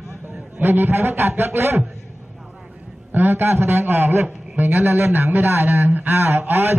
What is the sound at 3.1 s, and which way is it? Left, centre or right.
A man's voice, right.